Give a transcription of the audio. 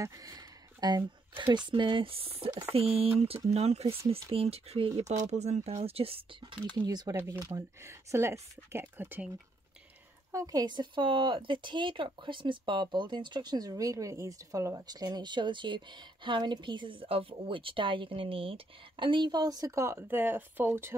Christmas themed, non-Christmas themed, to create your baubles and bells. Just, you can use whatever you want. So let's get cutting. Okay, so for the teardrop Christmas bauble, the instructions are really, really easy to follow actually, and it shows you how many pieces of which die you're going to need. And then you've also got the photo.